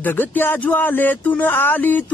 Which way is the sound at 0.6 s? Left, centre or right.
Left.